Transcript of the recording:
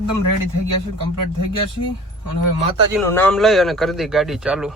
એકદમ રેડી થઈ ગયા છે, કમ્પ્લીટ થઈ ગયા છે અને હવે માતાજીનું નામ લઈ અને કરી દઈ ગાડી ચાલુ.